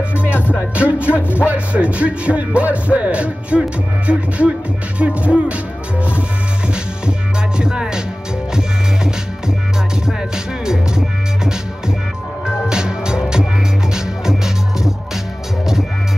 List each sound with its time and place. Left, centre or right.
0.1 s music: left
0.7 s music: right
1.1 s speech: left
1.5 s music: right
6.7 s music: centre
10.0 s music: centre
12.6 s music: centre